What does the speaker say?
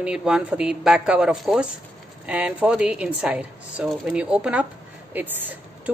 You need one for the back cover, of course, and for the inside. So when you open up, it's two.